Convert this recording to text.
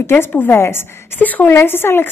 Σπουδές στις σχολές της.